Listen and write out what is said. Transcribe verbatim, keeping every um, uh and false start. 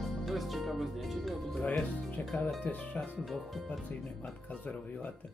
A to jest ciekawe zdjęcie, było tutaj. To jest ciekawe, to jest z czasów okupacyjnych matka zrobiła te.